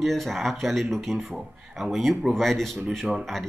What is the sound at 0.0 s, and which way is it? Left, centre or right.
Speech, centre.